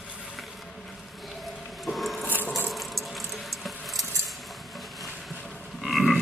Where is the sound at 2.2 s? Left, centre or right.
Left.